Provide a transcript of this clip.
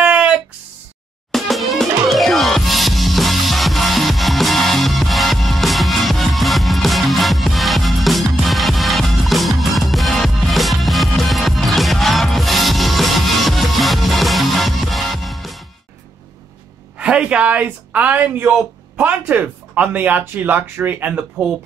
Hey guys, I'm your pontiff on the Archie Luxury and the Paul.